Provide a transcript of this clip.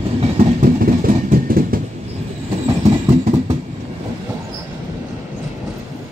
(no speech)